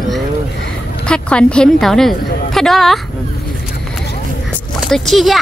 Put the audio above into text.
Thaij content tau na. Thaij duab los? Tus tshij thiab.